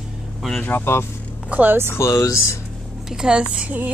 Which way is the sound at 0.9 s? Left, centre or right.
Left.